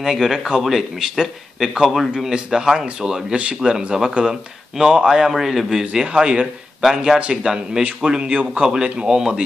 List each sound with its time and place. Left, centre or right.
0.0 s a man's voice: centre
0.9 s a man's voice: centre
6.4 s a man's voice: centre
7.2 s speech: right